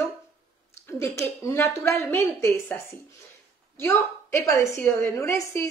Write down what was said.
De que naturalmente es así. Yo he padecido de enuresis.